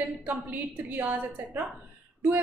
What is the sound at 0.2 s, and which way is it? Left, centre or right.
A woman's voice, right.